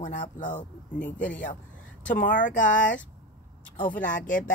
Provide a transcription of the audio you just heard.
When I upload a new video. Tomorrow, guys, hopefully I get back.